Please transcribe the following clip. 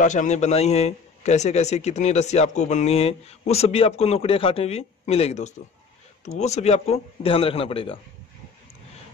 से हमने बनाई है, कैसे कैसे कितनी रस्सी आपको बननी है, वो सभी आपको नौकरिया खाट में भी मिलेगी दोस्तों। तो वो सभी आपको ध्यान रखना पड़ेगा।